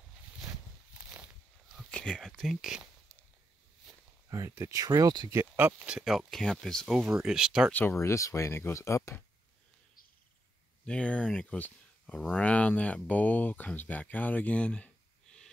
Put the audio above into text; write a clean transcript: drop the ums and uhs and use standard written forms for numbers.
Okay, I think, all right, the trail to get up to Elk Camp is over. It starts over this way and it goes up there and it goes around that bowl, comes back out again.